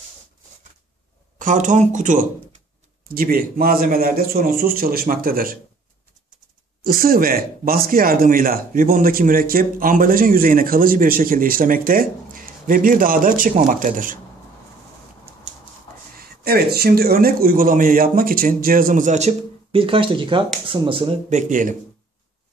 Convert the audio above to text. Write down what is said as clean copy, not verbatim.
karton kutu gibi malzemelerde sorunsuz çalışmaktadır. Isı ve baskı yardımıyla ribondaki mürekkep ambalajın yüzeyine kalıcı bir şekilde işlemekte ve bir daha da çıkmamaktadır. Evet, şimdi örnek uygulamayı yapmak için cihazımızı açıp birkaç dakika ısınmasını bekleyelim.